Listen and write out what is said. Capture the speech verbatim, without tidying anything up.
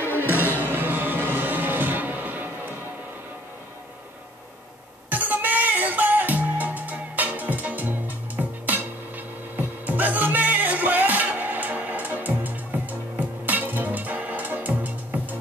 This is a man's world. This is a man's world.